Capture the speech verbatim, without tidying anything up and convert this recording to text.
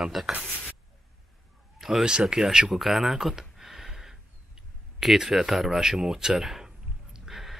Ha ősszel kiássuk a kánákat, kétféle tárolási módszer.